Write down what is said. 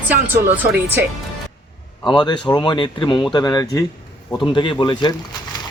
চাঞ্চল্য ছড়িয়েছে। আমাদের সর্বময় নেত্রী মমতা ব্যানার্জি প্রথম থেকেই বলেছেন।